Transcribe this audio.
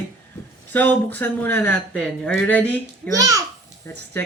So, buksan muna natin. Are you ready? Yes! Let's check.